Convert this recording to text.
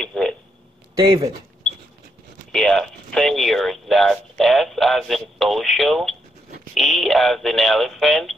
David. David. Yeah, Sayers. That's S as in social, E as in elephant.